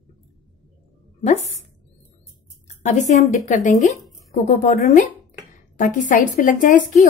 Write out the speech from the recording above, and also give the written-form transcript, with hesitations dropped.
बस अब इसे हम डिप कर देंगे कोको पाउडर में, ताकि साइड्स पे लग जाए इसकी।